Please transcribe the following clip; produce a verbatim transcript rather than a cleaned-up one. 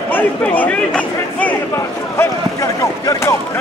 Move, move, move, move. You gotta go, you gotta go.